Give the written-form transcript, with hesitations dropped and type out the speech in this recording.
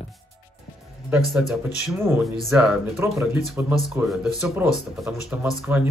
Да, кстати, а почему нельзя метро продлить в Подмосковье? Да все просто, потому что Москва не